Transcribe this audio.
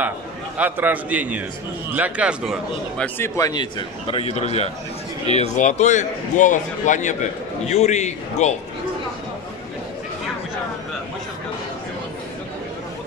От рождения. Для каждого на всей планете, дорогие друзья. И золотой голос планеты Юрий Голд.